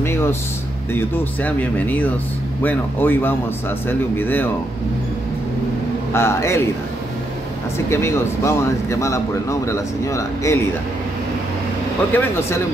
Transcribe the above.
Amigos de YouTube, sean bienvenidos. Bueno, hoy vamos a hacerle un video a Élida. Así que amigos, vamos a llamarla por el nombre a la señora Élida. Porque vengo a hacerle un